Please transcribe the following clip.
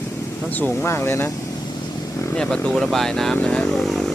มันสูงมากเลยนะ เนี่ยประตูระบายน้ำนะฮะ